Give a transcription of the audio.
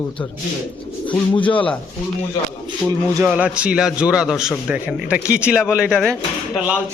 কবুতর। ফুল মুজওয়ালা। ফুল মুজালা। ফুল মুজওয়ালা চিলা জোড়া দর্শক দেখেন, এটা কি চিলা বলে এটারে? এটা লাল।